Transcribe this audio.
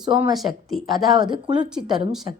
சோமசக்தி, அதாவது குளிர்ச்சி தரும் சக்தி.